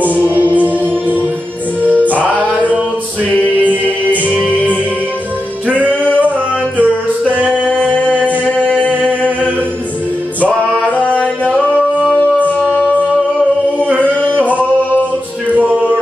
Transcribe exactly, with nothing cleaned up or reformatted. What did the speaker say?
I don't seem to understand, but I know who holds tomorrow.